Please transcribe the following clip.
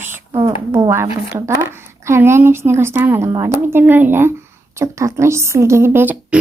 Bu var burada da. Kalemlerin hepsini göstermedim bu arada. Bir de böyle çok tatlı silgili bir